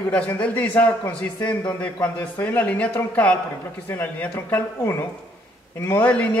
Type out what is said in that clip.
Configuración del DISA consiste en donde cuando estoy en la línea troncal, por ejemplo aquí estoy en la línea troncal 1, en modo de línea.